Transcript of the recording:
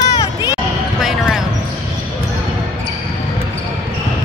Playing around.